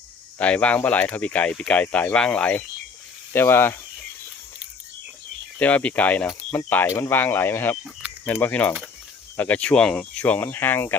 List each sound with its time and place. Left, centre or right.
0.3 s speech: centre
3.3 s speech: left
5.5 s speech: centre
6.8 s speech: left
7.1 s speech: left
8.0 s cricket: centre
8.4 s speech: left